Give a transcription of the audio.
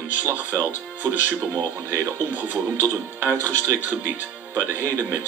Een slagveld voor de supermogendheden omgevormd tot een uitgestrekt gebied waar de hele mens.